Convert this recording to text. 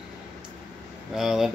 No, that